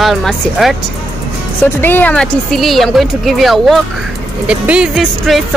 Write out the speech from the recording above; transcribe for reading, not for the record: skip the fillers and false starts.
Mercy Art. So today I'm at Eastleigh. I'm going to give you a walk in the busy streets.